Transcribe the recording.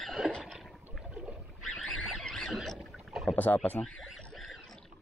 Papasapas, no?